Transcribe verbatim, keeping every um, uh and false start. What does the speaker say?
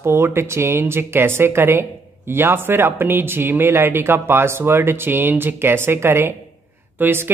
Passport change कैसे करें या फिर अपनी जीमेल आईडी का पासवर्ड चेंज कैसे करें। तो इसके